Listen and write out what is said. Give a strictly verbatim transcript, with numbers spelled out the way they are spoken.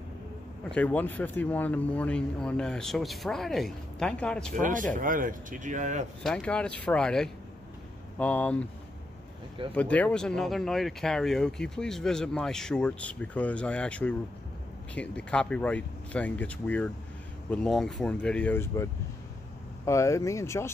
Okay, one fifty-one in the morning on, uh, so it's Friday. Thank God it's It is Friday. Friday. T G I F. Thank God it's Friday. Um, but there was another night of karaoke. Please visit my shorts because I actually can't, the copyright thing gets weird with long form videos, but uh, me and Justin.